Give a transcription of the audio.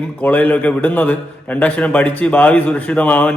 കോളേജിലൊക്കെ വിടുന്നത് രണ്ടക്ഷരം പഠിച്ച് ഭാവി സുരക്ഷിതമാവാൻ.